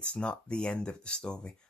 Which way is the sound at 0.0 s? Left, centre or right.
Left.